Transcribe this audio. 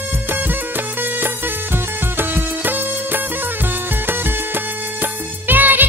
प्यार।